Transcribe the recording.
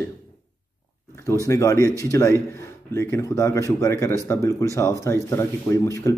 तो उसने गाड़ी अच्छी चलाई, लेकिन खुदा का शुक्र है कि रास्ता बिल्कुल साफ़ था, इस तरह की कोई मुश्किल।